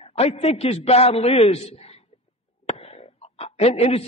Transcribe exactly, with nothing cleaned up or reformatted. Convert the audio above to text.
I think his battle is, and, and it's